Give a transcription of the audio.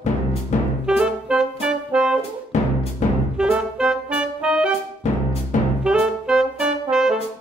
(no speech)